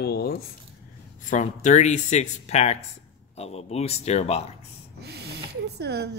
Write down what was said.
From 36 packs of a booster box. This is